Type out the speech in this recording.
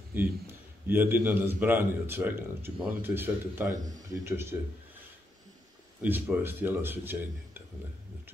I jedina nas brani od svega, znači molitva i svete tajne, pričešće, ispovest, jel, osvećenje, tako da. Znači,